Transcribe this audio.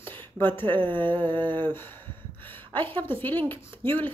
But I have the feeling you will